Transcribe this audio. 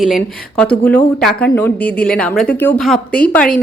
দিলেন, কতগুলো টাকার নোট দিয়ে দিলেন, আমরা তো কেউ ভাবতেই পারি।